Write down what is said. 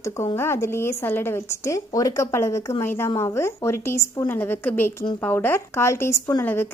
எடுத்துக்கோங்க. அதுலேயே சல்லடை வச்சுட்டு 1 கப் அளவுக்கு மைதா மாவு, 1 டீஸ்பூன் அளவுக்கு baking powder, 1/4 teaspoon அளவுக்கு.